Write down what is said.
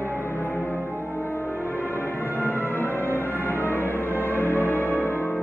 (no speech)